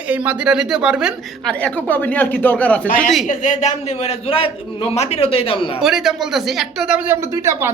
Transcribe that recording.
এই মাদিরা নিতে পারবেন। আর এককভাবে নেওয়ার কি দরকার আছে? যদি ভাই, আজকে যে দাম দিব এটা জোড়া মাটিরও তো এই দাম না। ওইটাই দাম বলতেছি, একটা দাম যদি আপনি দুইটা পান।